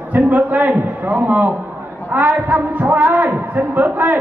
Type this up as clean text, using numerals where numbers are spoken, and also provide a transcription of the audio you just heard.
Xin bước lên. Số 1. Ai thăm số 2 xin bước lên.